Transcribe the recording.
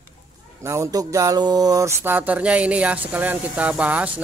Nah, untuk jalur starternya ini ya, sekalian kita bahas.